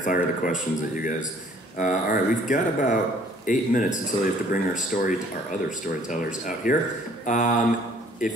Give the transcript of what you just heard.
Fire the questions at you guys. All right, we've got about 8 minutes until we have to bring our other storytellers out here. If